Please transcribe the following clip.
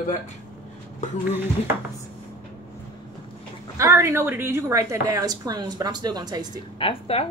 Back. Prunes. I already know what it is. You can write that down. It's prunes, but I'm still going to taste it. I